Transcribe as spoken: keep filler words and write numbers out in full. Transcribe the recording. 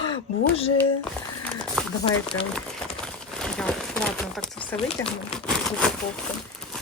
Боже, давайте я акуратно так це все витягну з упаковки.